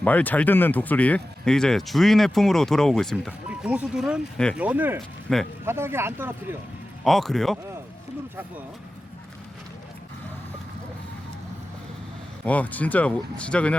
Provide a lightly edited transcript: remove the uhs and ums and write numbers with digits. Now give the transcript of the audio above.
말 잘 듣는 독수리 이제 주인의 품으로 돌아오고 있습니다. 우리 고수들은 예. 연을 네. 바닥에 안 떨어뜨려. 아, 그래요? 손으로 잡아. 와, 진짜 그냥.